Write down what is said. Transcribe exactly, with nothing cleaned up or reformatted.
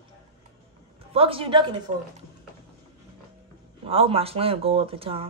Fuck is you ducking it for? I hope my slam go up in time.